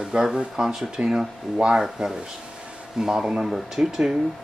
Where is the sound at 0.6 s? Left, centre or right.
Right.